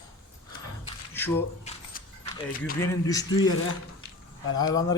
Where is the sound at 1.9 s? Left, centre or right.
Left.